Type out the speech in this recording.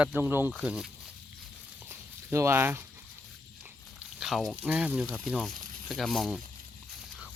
โด่งๆขึ้น คือว่า เขางามอยู่ครับพี่น้องแล้วก็มอง